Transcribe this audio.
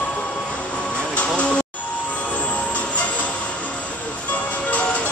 Man, they closed the.